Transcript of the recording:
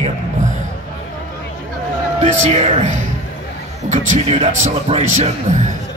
This year, we'll continue that celebration.